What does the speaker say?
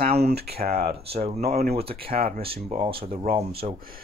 Sound card. So not only was the card missing, but also the ROM. So